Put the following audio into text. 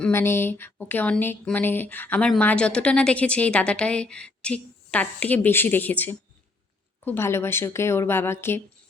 মানে ওকে অনেক, মানে আমার মা যতটা না দেখেছে এই দাদাটাই ঠিক তার থেকে বেশি দেখেছে। খুব ভালোবাসে ওকে, ওর বাবাকে।